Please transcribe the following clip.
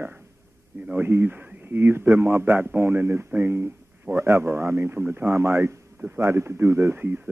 You know, he's been my backbone in this thing forever. I mean, from the time I decided to do this, he